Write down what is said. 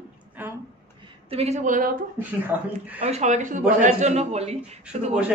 তুমি কিছু বলে দাও তো। আমি সবাইকে শুধু বলার জন্য বলি, শুধু বসে।